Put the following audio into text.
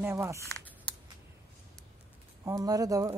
Var. Onları da.